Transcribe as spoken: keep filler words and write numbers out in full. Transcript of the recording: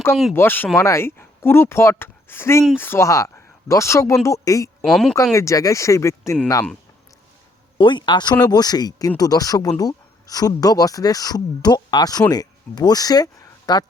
অমুকাং বশ মানাই কুরু ফট শ্রীং স্বাহা। দর্শক বন্ধু, এই অমুকাংয়ের জায়গায় সেই ব্যক্তির নাম। ওই আসনে বসেই কিন্তু দর্শক বন্ধু শুদ্ধ বস্ত্রের শুদ্ধ আসনে বসে তার।